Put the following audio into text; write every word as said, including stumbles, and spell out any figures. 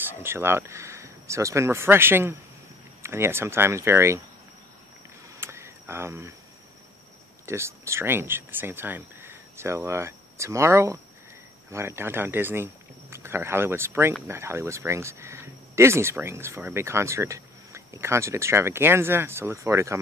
And chill out. So it's been refreshing, and yet sometimes very um, just strange at the same time. So uh, tomorrow, I'm out at Downtown Disney, sorry, Hollywood Spring, not Hollywood Springs, Disney Springs for a big concert, a concert extravaganza. So look forward to coming.